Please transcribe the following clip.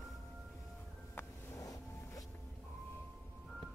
(no speech)